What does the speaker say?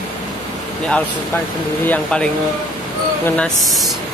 Ini Al Furqan sendiri yang paling ngenas.